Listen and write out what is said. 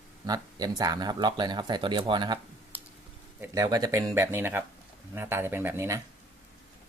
น็อต M3 นะครับ ล็อกเลยนะครับ ใส่ตัวเดียวพอนะครับ เสร็จแล้วก็จะเป็นแบบนี้นะครับ หน้าตาจะเป็นแบบนี้นะ